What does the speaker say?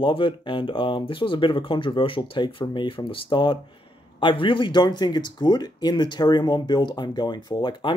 Love it, and this was a bit of a controversial take from me from the start. I really don't think it's good in the Terriermon build I'm going for. Like, I'm